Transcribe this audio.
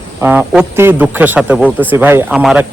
অতি দুঃখের সাথে বলতেছি ভাই, আমার।